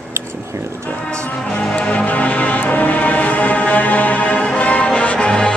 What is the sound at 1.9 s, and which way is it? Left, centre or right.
Music, left.